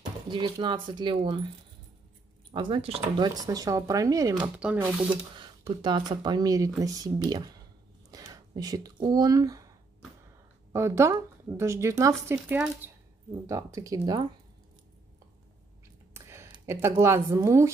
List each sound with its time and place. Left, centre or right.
0.3 s speech: right
2.5 s speech: right
5.4 s speech: right
10.7 s speech: centre
16.1 s speech: centre